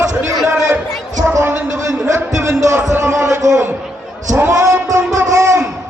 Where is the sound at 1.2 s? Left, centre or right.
Right.